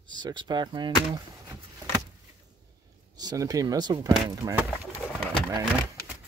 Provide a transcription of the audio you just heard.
Six-pack manual. Centipede Missile Command manual.